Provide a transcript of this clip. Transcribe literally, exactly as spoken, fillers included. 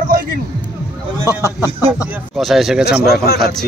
কষা এসে গেছে, আমরা এখন খাচ্ছি।